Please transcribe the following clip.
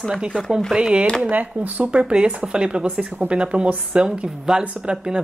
Aqui que eu comprei ele, né, com super preço, que eu falei pra vocês que eu comprei na promoção, que vale super a pena.